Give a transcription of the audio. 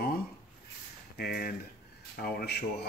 On, and I want to show